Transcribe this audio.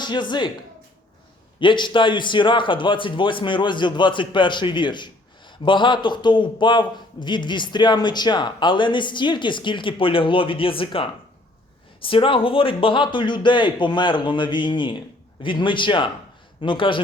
Язик. Я читаю Сіраха, 28 розділ, 21 вірш. Багато хто упав від вістря меча, але не стільки, скільки полягло від язика. Сірах говорить, багато людей померло на війні від меча. Но каже,